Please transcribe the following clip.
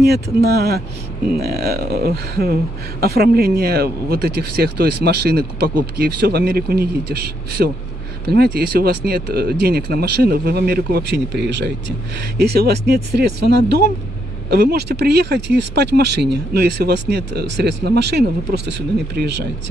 Нет на оформление вот этих всех, то есть машины, покупки, и все, в Америку не едешь. Все. Понимаете, если у вас нет денег на машину, вы в Америку вообще не приезжаете. Если у вас нет средств на дом, вы можете приехать и спать в машине. Но если у вас нет средств на машину, вы просто сюда не приезжаете.